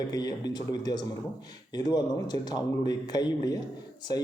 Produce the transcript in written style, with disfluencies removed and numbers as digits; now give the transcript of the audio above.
கை அப்படின்னு சொல்லிட்டு வித்தியாசம் இருக்கும். எதுவாக இருந்தாலும் ஜஸ்ட் அவங்களுடைய கையுடைய சைஸ்.